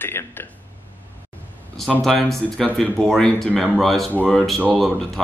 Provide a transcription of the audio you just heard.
إمتى؟ Sometimes it can feel boring to memorize words all over the time.